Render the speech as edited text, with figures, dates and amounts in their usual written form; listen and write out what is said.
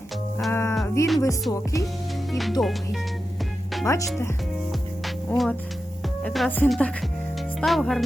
Він високий і довгий. Бачите? От. Якраз він так став гарно.